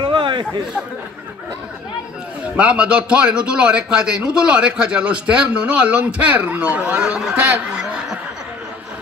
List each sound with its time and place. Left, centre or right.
0.0 s a sound: right
2.5 s a man's voice: centre
7.3 s snicker: right